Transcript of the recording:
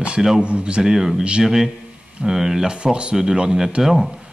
C'est là où vous allez gérer la force de l'ordinateur.